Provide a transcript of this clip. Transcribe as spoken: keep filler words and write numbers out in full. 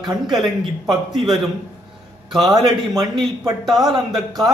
கண்கலங்கி பக்தி வரும். காலடி மண்ணில் பட்டால் அந்த.